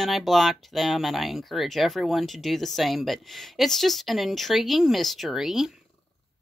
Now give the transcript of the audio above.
And I blocked them, and I encourage everyone to do the same. But it's just an intriguing mystery.